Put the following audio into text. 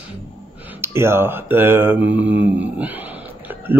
Ya.